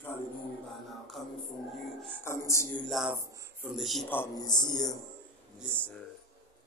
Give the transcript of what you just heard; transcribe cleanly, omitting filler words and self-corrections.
Probably know me by now. Coming to you live from the Hip Hop Museum. Yes, sir.